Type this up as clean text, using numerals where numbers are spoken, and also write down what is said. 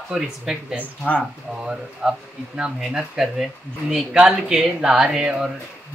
आपको रिस्पेक्ट है। हाँ। और आप इतना मेहनत कर रहे हैं, निकाल के ला रहे और।